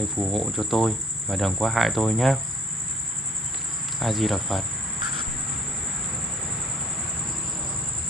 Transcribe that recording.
Phù hộ cho tôi và đừng có hại tôi nhé. A Di Đà Phật.